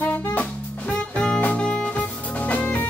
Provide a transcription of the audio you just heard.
(no speech)